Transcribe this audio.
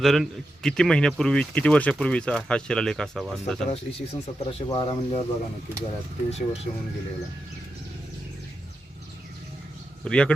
साधारण किती महिन्यापूर्वी, किती वर्षापूर्वीचा हा शिलालेख असावा अंदाजाने? इसवी सन 1712 म्हणजे बघा ना किती झाला, 300 वर्ष होऊन गेले याला. याकडे.